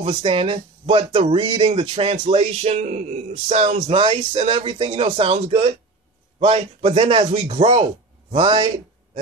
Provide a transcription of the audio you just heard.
Overstanding, but the reading, the translation sounds nice and everything, you know, sounds good, right? But then as we grow, right?